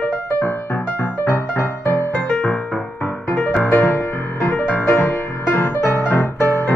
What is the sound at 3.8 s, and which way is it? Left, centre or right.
Music, left.